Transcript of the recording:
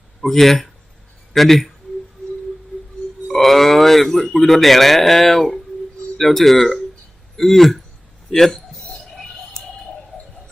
โอเค เดินดิ โอ้ยกูจะโดนแดกแล้ว เร็วเถอะ อือ เย็ด